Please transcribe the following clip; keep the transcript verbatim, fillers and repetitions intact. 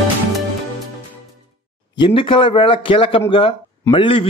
ఎన్నికల వేళ కీలకంగా మళ్లీ.